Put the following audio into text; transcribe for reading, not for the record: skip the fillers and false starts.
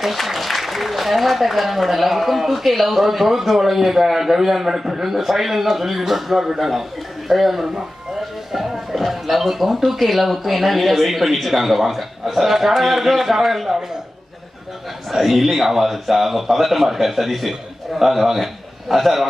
கரகாட்டக்காரனோட லவ்வுக்கும் 2K love தொகுத்து வழங்கிய Kavitha madam இருந்து சைலண்ட் தான் சொல்லி போயிட்டாங்க. கவிதா மேடம். லவ்வுக்கும் 2K லவ்வுக்கும் என்ன வித்தியாசம்? வெயிட் பண்ணிட்டு இருக்காங்க, வாங்க. கரகம் இருக்கு, கரகம் இல்லை, அவ்வளவுதான். இல்லைங்க, அவங்க பதட்டமா இருக்காரு சதீஷ். வாங்க வாங்க. சார்.